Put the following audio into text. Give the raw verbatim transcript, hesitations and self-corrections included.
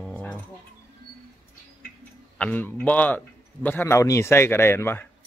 อันบ่บ่ท่านเอานี่ใส่ก็ได้อันบ่?